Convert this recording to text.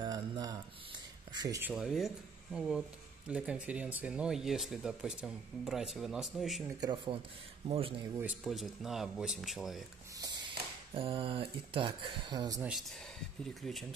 На 6 человек, вот, для конференции, но если, допустим, брать выносной еще микрофон, можно его использовать на 8 человек. Итак, значит, переключим.